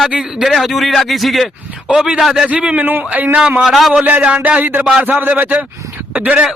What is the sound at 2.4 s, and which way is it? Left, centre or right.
Speech, right.